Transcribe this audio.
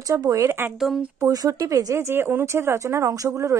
বইয়ের একদম 65 পেজে যে অনুচ্ছেদ রচনার অংশগুলো।